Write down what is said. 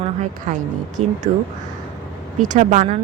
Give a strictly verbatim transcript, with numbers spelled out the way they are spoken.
মনে হয় খাইনি, কিন্তু পিঠা বানানো।